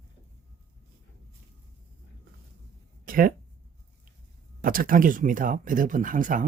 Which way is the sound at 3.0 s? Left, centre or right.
Right.